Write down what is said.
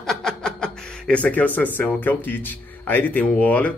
Esse aqui é o Sansão, que é o kit. Aí ele tem o óleo.